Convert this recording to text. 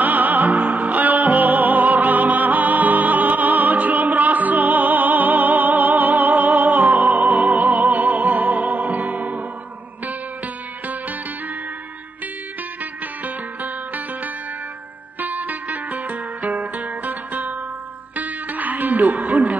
Hai nụ hôn.